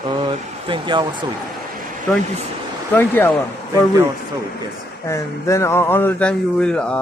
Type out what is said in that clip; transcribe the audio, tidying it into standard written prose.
20 hours a week. 20 hours per week. 20 Hours a week, yes. And then another time you will.